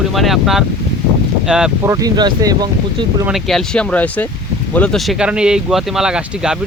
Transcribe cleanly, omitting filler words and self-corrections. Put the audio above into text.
পরিমাণে আপনার প্রোটিন রয়েছে এবং প্রচুর পরিমাণে ক্যালসিয়াম রয়েছে। মূলত সে কারণে এই গুয়াতেমালা ঘাসটি গাভীর।